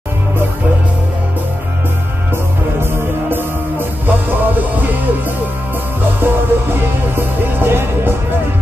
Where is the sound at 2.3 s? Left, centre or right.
Right.